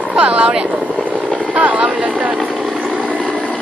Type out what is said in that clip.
ข้างหลังเราเนี่ย ข้างหลังเรามีรถยนต์